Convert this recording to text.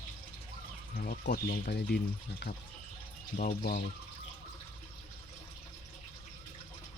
แล้วก็กดลงไปในดินนะครับ เบาๆ